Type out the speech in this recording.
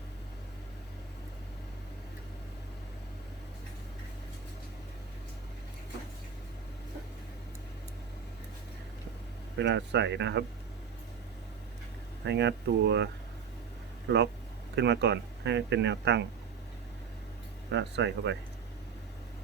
เวลาใส่นะครับ ให้งัดตัว ล็อกขึ้นมาก่อนให้เป็นแนวตั้ง และใส่เข้าไป